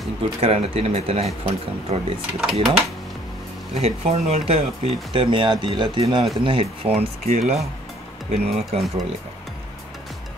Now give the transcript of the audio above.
Input කරන්න තියෙන මෙතන headphone control base එක තියෙනවා. මෙතන හෙඩ්ෆෝන් වලට අපිට මෙයා දීලා තියෙනවා මෙතන හෙඩ්ෆෝන්ස් කියලා වෙනම කන්ට්‍රෝල් එකක්.